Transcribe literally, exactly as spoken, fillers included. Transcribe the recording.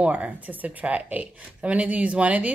To subtract eight. So I'm gonna use one of these.